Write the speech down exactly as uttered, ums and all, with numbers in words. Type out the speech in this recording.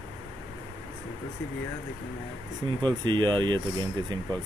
Simple सी भी है लेकिन सिंपल सी यार, ये तो गेम थी सिंपल।